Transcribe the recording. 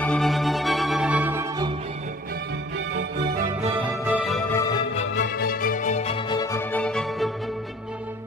(no speech)